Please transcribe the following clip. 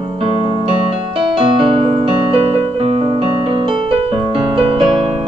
(no speech)